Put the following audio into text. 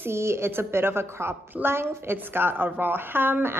See, it's a bit of a cropped length. It's got a raw hem.